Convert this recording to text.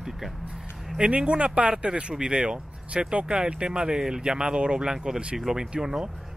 En ninguna parte de su video se toca el tema del llamado oro blanco del siglo XXI.